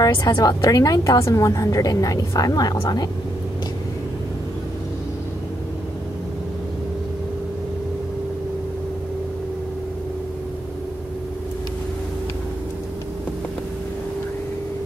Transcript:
Has about 39,195 miles on it.